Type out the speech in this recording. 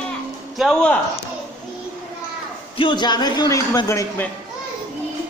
क्या हुआ? क्यों जाना क्यों नहीं तुम्हें गणित में?